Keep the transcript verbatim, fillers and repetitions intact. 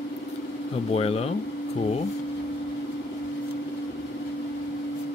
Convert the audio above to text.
Abuelo, cool.